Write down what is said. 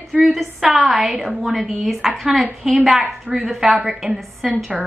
Through the side of one of these, I kind of came back through the fabric in the center.